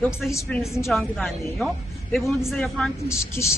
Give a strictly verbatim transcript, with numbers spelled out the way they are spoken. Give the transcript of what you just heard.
Yoksa hiçbirimizin can güvenliği yok ve bunu bize yapan kişi.